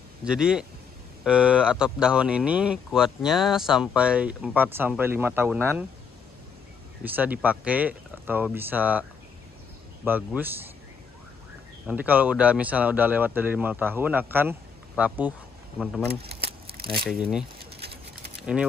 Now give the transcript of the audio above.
Jadi atap dahon ini kuatnya sampai 4-5 tahunan bisa dipakai atau bisa bagus. Nanti kalau udah misalnya udah lewat dari 5 tahun akan rapuh teman-teman. Nah kayak gini. Ini